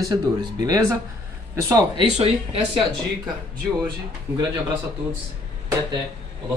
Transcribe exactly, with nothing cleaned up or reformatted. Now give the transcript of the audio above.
Fornecedores, beleza? Pessoal, é isso aí. Essa é a dica de hoje. Um grande abraço a todos e até o nosso